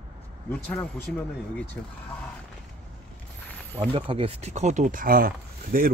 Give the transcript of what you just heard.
이 차량 보시면은 여기 지금 다 완벽하게 스티커도 다 그대로.